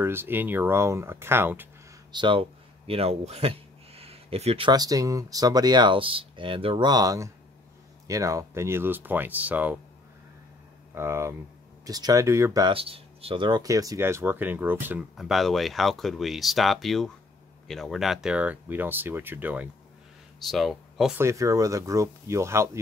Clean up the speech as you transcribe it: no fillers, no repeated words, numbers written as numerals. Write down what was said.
In your own account. So, you know, if you're trusting somebody else and they're wrong, you know, then you lose points. So just try to do your best. So they're okay with you guys working in groups. And by the way, how could we stop you? You know, we're not there. We don't see what you're doing. So hopefully if you're with a group, you'll help.